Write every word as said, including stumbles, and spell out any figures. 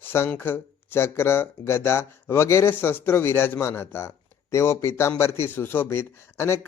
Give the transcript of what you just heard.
શંખ, ચક્ર, ગદા વગેરે શસ્ત્રો વિરાજમાન હતા. તેઓ પીતાંબરથી સુશોભિત અને